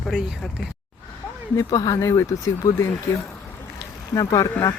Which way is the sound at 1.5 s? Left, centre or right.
Left.